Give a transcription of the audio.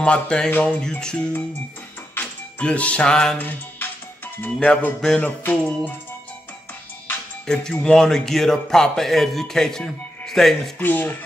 My thing on YouTube, just shining, never been a fool. If you want to get a proper education, stay in school.